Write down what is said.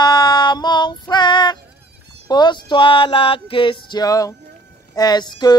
Mon frère, pose-toi la question. Est-ce que